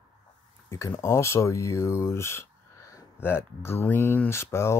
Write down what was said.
You can also use that green spell.